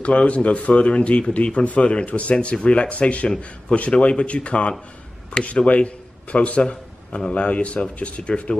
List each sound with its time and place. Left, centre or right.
0.0 s a man's voice: left